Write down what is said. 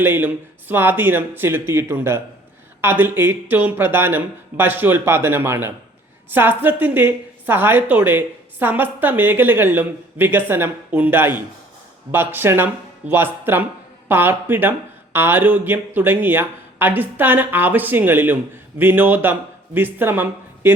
മേഖലയിലും സ്വാധീനം ചെലുത്തിയിട്ടുണ്ട്. അതിൽ ഏറ്റവും പ്രധാനം ഭക്ഷ്യോൽപാദനമാണ്. ശാസ്ത്രത്തിൻ്റെ സഹായത്തോടെ സമസ്ത മേഖലകളിലും വികസനം ഉണ്ടായി. ഭക്ഷണം, വസ്ത്രം, പാർപ്പിടം, ആരോഗ്യം തുടങ്ങിയ അടിസ്ഥാന ആവശ്യങ്ങളിലും വിനോദം, വിശ്രമം.